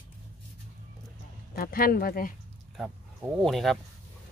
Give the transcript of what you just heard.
ตัดทันบ่เจ้ ครับ โอ้ นี่ครับ